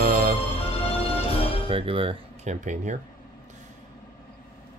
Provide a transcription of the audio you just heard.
Regular campaign here.